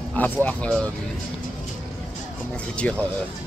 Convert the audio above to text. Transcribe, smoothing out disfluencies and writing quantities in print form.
Avoir, comment vous dire,